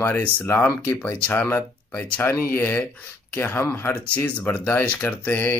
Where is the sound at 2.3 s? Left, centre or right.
Left.